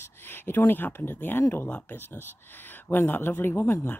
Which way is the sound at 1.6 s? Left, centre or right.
Left.